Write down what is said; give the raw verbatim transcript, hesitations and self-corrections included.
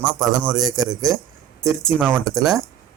பதினோரு ஏக்கர் இருக்குது. திருச்சி மாவட்டத்தில்.